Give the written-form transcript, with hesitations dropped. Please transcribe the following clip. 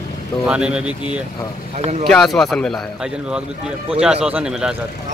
तो थाने में भी की है। हाँ, क्या आश्वासन मिला है? हाइजन विभाग भी की है, कुछ आश्वासन नहीं मिला है सर।